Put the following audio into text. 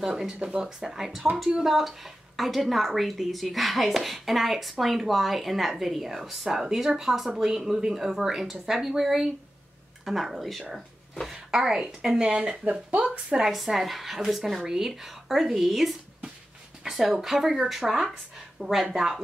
Go into the books that I talked to you about. I did not read these, you guys, and I explained why in that video. So these are possibly moving over into February. I'm not really sure. All right, and then the books that I said I was going to read are these. So Cover Your Tracks, read that